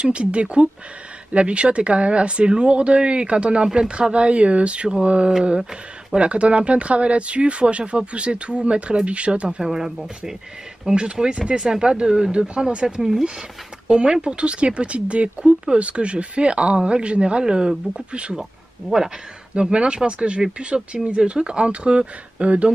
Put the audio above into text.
Une petite découpe. La Big Shot est quand même assez lourde et quand on est en plein travail voilà, quand on est en plein travail là-dessus, il faut à chaque fois pousser tout, mettre la Big Shot, enfin voilà, bon c'est... Donc je trouvais que c'était sympa de prendre cette mini, au moins pour tout ce qui est petite découpe, ce que je fais en règle générale beaucoup plus souvent. Voilà, donc maintenant je pense que je vais plus optimiser le truc entre donc.